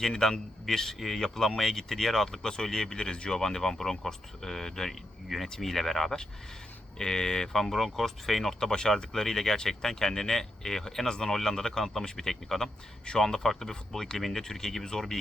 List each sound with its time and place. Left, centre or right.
0.1 s speech: centre
0.9 s speech: centre; by 3.3 s left
3.3 s speech: centre
7.0 s speech: left; by 8.5 s centre
8.5 s speech: left